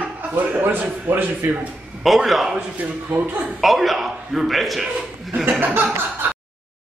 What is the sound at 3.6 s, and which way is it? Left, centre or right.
A man's voice, centre.